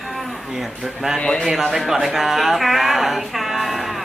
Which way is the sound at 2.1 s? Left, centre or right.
Centre.